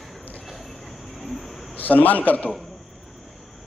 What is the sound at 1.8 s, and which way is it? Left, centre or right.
Speech, left.